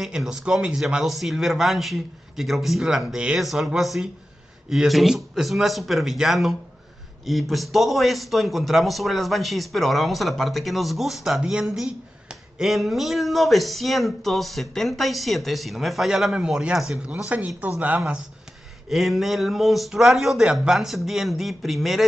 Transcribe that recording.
En los cómics llamado Silver Banshee, que creo que es irlandés o algo así. Y es una supervillano. Y pues todo esto encontramos sobre las Banshees, pero ahora vamos a la parte que nos gusta, D&D. En 1977, si no me falla la memoria, hace unos añitos nada más, en el monstruario de Advanced D&D, primera